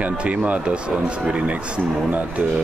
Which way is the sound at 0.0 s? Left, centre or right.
Right.